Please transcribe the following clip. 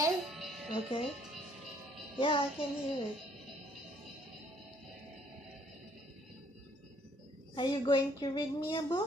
Okay. Yeah, I can hear it. Are you going to read me a book?